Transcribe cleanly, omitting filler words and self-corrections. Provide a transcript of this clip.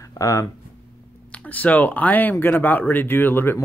So I am going to about ready to do a little bit more.